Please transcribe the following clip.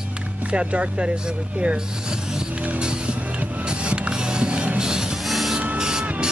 See how dark that is over here.